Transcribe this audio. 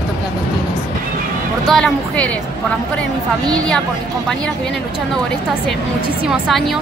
Clandestinos. Por todas las mujeres, por las mujeres de mi familia, por mis compañeras que vienen luchando por esto hace muchísimos años.